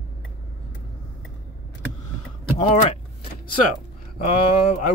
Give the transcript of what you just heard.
All right, so I